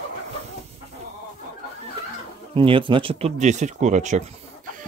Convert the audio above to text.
Нет, значит, тут 10 курочек.